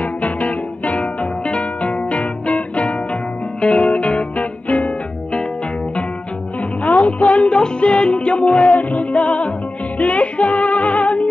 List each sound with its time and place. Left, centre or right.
0.0 s music: left
6.8 s music: left